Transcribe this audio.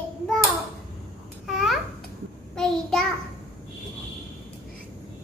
Ball. Hat. Beda.